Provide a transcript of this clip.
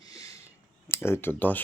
এই তো 10।